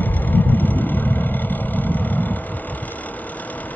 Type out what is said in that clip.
(no speech)